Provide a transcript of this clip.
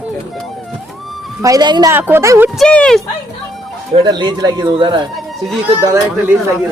ভাই দেখ না কোথায় উঠছিস। একটা লেজ লাগিয়ে দেবো, দাঁড়া। সিজি, তোর দাদা একটা লেজ লাগিয়ে।